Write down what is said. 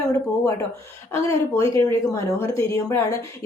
അങ്ങോട്ട് പോവുക കേട്ടോ. അങ്ങനെ അവർ പോയി കഴിയുമ്പോഴേക്കും മനോഹർ തിരിയുമ്പോഴാണ്.